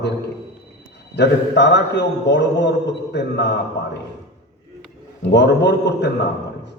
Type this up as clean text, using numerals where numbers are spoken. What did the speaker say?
যাতে তারা কেউ গড়বড় করতে না পারে, গড়বড় করতে না পারে।